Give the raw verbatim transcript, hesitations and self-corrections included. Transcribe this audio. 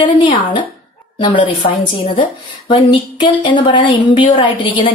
നിക്കലിനെയാണ് നമ്മൾ റിഫൈൻ ചെയ്യുന്നത്. അപ്പൊ നിക്കൽ എന്ന് പറയുന്ന ഇമ്പ്യൂർ ആയിട്ടിരിക്കുന്ന.